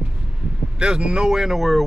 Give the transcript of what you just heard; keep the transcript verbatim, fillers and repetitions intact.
There's nowhere in the world.